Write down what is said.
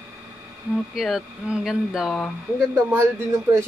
Ang cute. Ang ganda. Ang ganda, mahal din ng presyo.